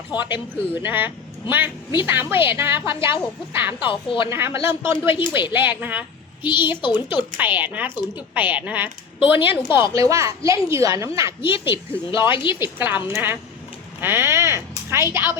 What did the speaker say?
ทอเต็มผืนนะคะ มามี3 weight นะคะ ความยาว6ฟุต3ต่อโคนนะคะ มาเริ่มต้นด้วยที่ weight แรกนะคะ PE 0.8 นะคะ 0.8 นะคะ ตัวเนี้ยหนูบอกเลยว่าเล่นเหยื่อน้ำหนัก 20 ถึง 120 กรัมนะคะ ใครจะเอาไป